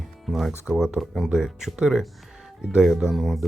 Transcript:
На екскаватор МД4. Ідея даного.